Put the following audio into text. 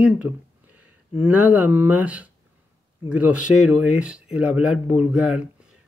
Nada más grosero es el hablar vulgar.